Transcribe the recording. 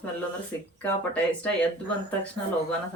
Smell ಅಂದ್ರೆ ಸಿಕ್ಕಾಪಟ್ಟೆ ಇಷ್ಟ. ಎದ್ದು ಬಂದ ತಕ್ಷಣ ಲೋಬಾನ.